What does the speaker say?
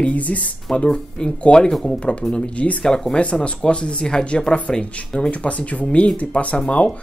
Crises, uma dor em cólica, como o próprio nome diz, que ela começa nas costas e se irradia para frente. Normalmente o paciente vomita e passa mal.